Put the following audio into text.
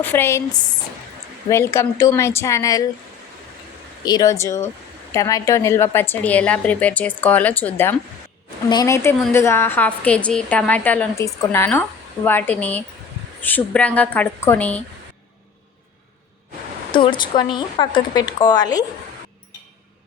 Friends, welcome to my channel. ఈరోజు tomato నిల్వ పచ్చడి ఎలా ప్రిపేర్ చేసుకోవాలో చూద్దాం. నేనైతే ముందుగా హాఫ్ కేజీ టమాటాలను తీసుకున్నాను. వాటిని శుభ్రంగా కడుక్కొని తుడుచుకొని పక్కకి పెట్టుకోవాలి.